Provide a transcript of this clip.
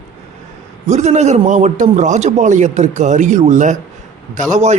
விருதுநகர் மாவட்டம் ராஜபாளையத்திற்கு அருகில் உள்ள தளவாய்.